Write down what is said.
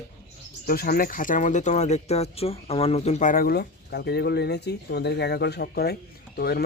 তো সামনে খাঁচার মধ্যে তোমরা দেখতে পাচ্ছ আমার নতুন পায়রাগুলো, কালকে যেগুলো এনেছি তোমাদেরকে একা করে শখ করাই। তো এর।